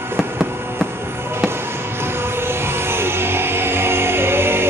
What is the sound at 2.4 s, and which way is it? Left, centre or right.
Music, right.